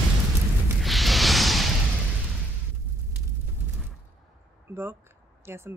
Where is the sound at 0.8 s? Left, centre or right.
Centre.